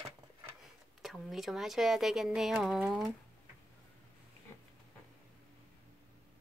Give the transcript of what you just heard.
정리 좀 하셔야 되겠네요.